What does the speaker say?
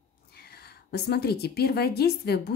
Посмотрите, первое действие будет.